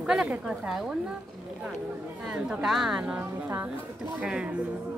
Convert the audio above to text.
Quello che cos'è? Un tocano, mi sa. Tucano.